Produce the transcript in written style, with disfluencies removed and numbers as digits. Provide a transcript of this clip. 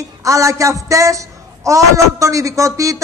Αλλά και αυτές όλων των ειδικοτήτων.